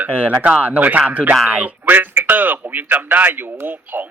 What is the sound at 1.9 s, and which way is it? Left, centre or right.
A man's voice, right.